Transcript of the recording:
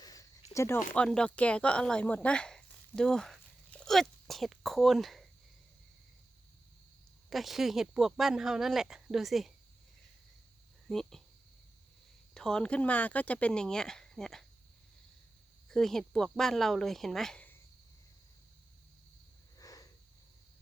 จะดอกอ่อนดอกแก่ก็อร่อยหมดนะ ดู อึดเห็ดโคน ก็คือเห็ดปวกบ้านเฮานั่นแหละ ดูสิ นี่ ถอนขึ้นมาก็จะเป็นอย่างเงี้ย เนี่ย คือเห็ดปวกบ้านเราเลยเห็นไหม